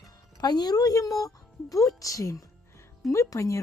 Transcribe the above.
Паніруємо будь-чим. Ми паніруємо.